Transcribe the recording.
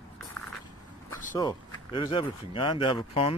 So there is everything, and they have a pond.